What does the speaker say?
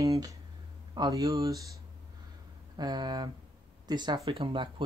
I'll use this African black.